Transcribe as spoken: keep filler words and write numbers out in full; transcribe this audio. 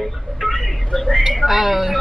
Um,